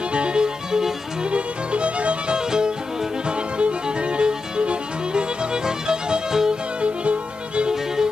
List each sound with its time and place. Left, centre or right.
0.1 s music: right
1.2 s music: right
2.3 s music: centre
6.8 s music: right
7.7 s music: centre